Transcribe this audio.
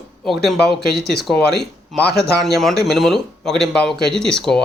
1.25 KG తీసుకోవాలి. మాషధాన్యం అంటే మినుములు 1.25 కేజీ తీసుకోవాలి.